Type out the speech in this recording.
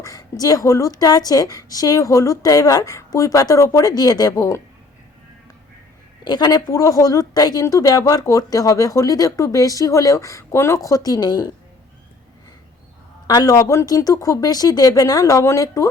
যে হলুদটা আছে সেই হলুদটা এবার পুঁই পাতার ওপরে দিয়ে দেব। এখানে পুরো হলুদটাই কিন্তু ব্যবহার করতে হবে, হলুদ একটু বেশি হলেও কোনো ক্ষতি নেই। আর লবণ কিন্তু খুব বেশি দেবে না, লবণ একটু।